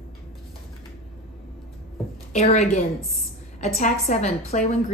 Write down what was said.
Arrogance. Attack 7, play when